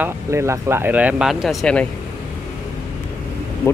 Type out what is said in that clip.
Đó, liên lạc lại rồi em bán cho xe này.